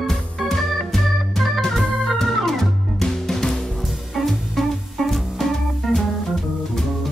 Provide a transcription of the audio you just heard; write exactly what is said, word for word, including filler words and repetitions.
(no speech)